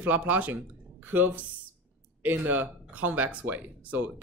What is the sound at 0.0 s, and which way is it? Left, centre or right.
Speech, right.